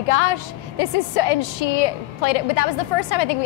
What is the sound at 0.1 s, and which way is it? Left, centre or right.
A woman's voice, left.